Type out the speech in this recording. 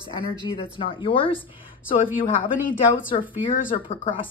Energy that's not yours. So if you have any doubts or fears or procrastination,